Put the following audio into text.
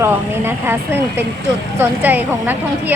ลองนี้นะคะ ซึ่งเป็นจุดสนใจของนักท่องเที่ยว